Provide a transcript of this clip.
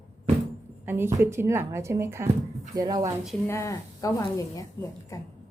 อันนี้คือชิ้นหลังแล้วใช่ไหมคะ เดี๋ยวเราวางชิ้นหน้าก็วางอย่างเงี้ยเหมือนกัน